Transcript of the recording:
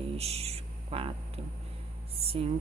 3, 4, 5.